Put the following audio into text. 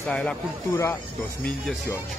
De la Cultura 2018.